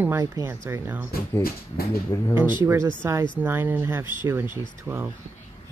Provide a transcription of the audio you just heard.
My pants right now. Okay, yeah, but her, And she wears a size 9.5 shoe and she's 12.